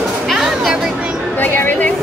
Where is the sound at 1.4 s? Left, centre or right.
Left.